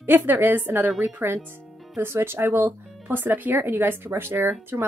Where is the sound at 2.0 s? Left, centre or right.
Right.